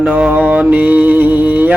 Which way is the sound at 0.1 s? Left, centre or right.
Right.